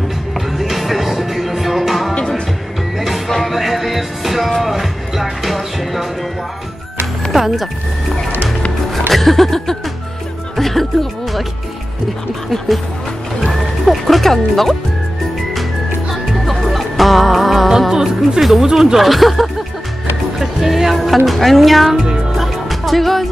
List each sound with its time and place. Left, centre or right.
0.6 s music: centre
2.1 s music: left
3.3 s music: centre
7.3 s music: centre
9.1 s music: centre
12.4 s speech: centre
13.4 s music: centre
16.1 s music: centre
18.4 s speech: centre
18.9 s speech: centre
20.3 s music: centre
21.3 s speech: centre
22.3 s music: centre